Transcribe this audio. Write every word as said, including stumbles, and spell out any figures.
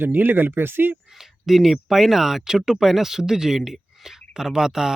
నీళ్లు కలిపేసి దీన్ని పైన చెట్టు పైన శుద్ధి చేయండి. తర్వాత.